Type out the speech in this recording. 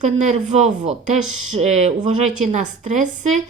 Nerwowo też uważajcie na stresy.